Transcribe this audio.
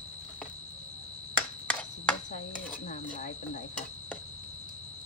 สิบ่ใส่น้ำหลายปานใดค่ะ